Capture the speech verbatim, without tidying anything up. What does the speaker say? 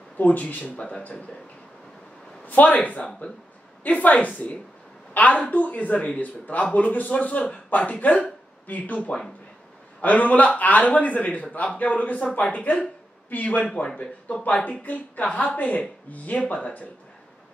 Position पता चल जाएगी। For example, if I say R two is a radius vector, आप बोलोगे sir sir particle P two point पे है। अगर मैं बोला R one is a radius vector, आप क्या बोलोगे sir particle P one point पे। तो पार्टिकल कहां पे है ये पता चलता है।